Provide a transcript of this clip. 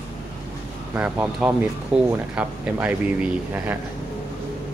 มาพร้อมท่อมิฟคู่นะครับ MIVV นะฮะ